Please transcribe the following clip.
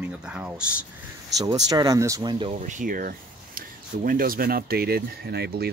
Of the house. So let's start on this window over here. The window's been updated, and I believe